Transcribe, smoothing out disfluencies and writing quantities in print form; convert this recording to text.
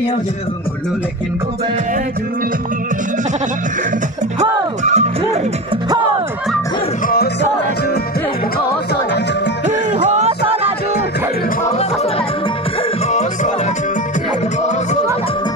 Ho! Ho! Ho solaju, ho solaju, ho solaju, ho solaju.